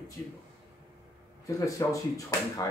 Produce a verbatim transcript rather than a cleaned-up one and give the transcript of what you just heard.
金哦。这个消息传开。